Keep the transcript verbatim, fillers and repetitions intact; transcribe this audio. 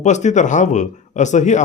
उपस्थित राहावं असंही.